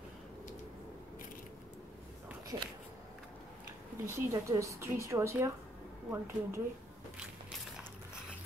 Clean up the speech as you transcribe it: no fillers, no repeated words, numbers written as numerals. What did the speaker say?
Okay. You can see that there's three straws here. 1, 2, and 3.